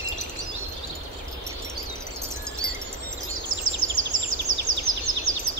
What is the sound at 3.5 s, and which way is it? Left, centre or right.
Bird vocalization, right.